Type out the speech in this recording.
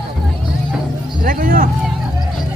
रे।